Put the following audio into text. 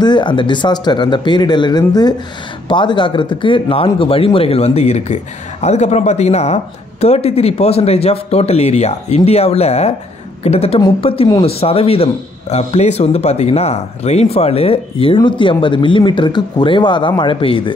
அந்த டிசாஸ்டர், அந்த பேரிடரிலிருந்து பாதுகாக்கிறதுக்கு 4 வழிமுறைகள் வந்து இருக்குது. அதுக்கப்புறம் பார்த்தீங்கன்னா 33% of total area, இந்தியாவில் கிட்டத்தட்ட 33% பிளேஸ் வந்து பார்த்திங்கன்னா ரெயின்ஃபாலு 750 மில்லிமீட்டருக்கு குறைவாக தான் மழை பெய்யுது.